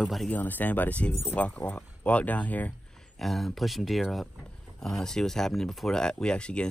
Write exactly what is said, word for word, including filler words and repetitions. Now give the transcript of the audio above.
Everybody get on the stand by to see if we can walk, walk, walk down here and push some deer up, uh, see what's happening before the, we actually get.